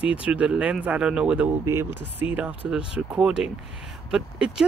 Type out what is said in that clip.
See through the lens. I don't know whether we'll be able to see it after this recording, but it just